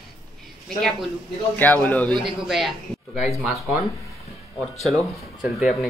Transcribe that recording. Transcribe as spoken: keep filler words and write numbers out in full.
मैं क्या बोलूं? क्या बोलो अभी? वो देखो गया. तो guys, mask on और चलो चलते हैं अपने.